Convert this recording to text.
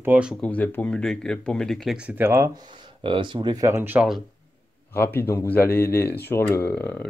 Poche ou que vous avez paumé les clés, etc. Si vous voulez faire une charge rapide, donc vous allez sur le